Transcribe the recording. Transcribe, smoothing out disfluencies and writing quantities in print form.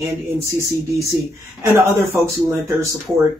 And NCCDC and other folks who lent their support.